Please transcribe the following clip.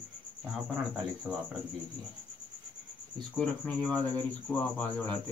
यहाँ पर 4800 आप रख दीजिए। इसको रखने के बाद अगर इसको आप आगे बढ़ाते।